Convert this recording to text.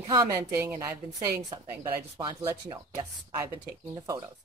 Commenting and I've been saying something, but I just wanted to let you know, yes, I've been taking the photos.